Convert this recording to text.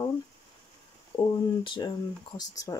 Und kostet 2,50